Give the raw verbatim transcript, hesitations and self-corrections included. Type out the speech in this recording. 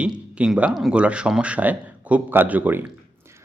কিংবা গলার সমস্যায় খুব কার্যকরী।